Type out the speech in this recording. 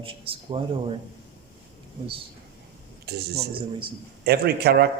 Squad, or what was the reason? Every character.